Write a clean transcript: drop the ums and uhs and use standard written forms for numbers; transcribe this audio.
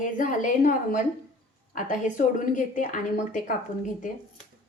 हे झालंय नॉर्मल. आता हे सोडून घेते आणि मग ते कापून घेते.